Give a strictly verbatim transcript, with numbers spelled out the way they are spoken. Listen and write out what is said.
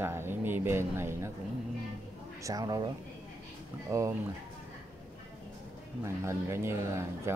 Xài cái Mi Band này nó cũng sao đâu đó, ôm nè, màn hình coi như là cho.